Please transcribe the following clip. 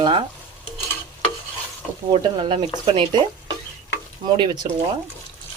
உப்பு போட்டு நல்லா மிக்ஸ் பண்ணிவிட்டு மூடி வச்சுருவோம்.